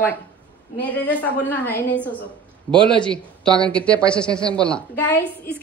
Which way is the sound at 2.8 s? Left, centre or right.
Centre.